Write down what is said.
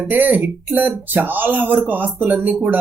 అంటే హిట్లర్ చాలా వరకు ఆస్తులన్నీ కూడా